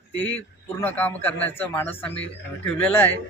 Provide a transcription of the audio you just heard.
तेही पूर्ण काम करण्याचं मानस आम्ही ठेवलेलं आहे.